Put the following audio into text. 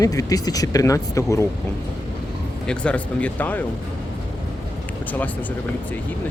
2013 року. Як зараз пам'ятаю, почалася вже Революція Гідності.